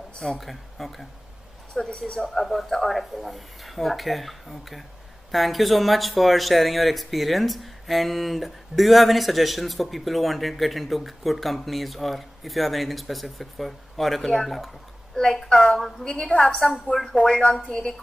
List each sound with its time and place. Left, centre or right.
0.2 s speech: centre
1.8 s a woman's voice: centre